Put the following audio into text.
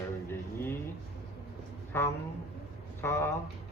이제 2, 3, 4.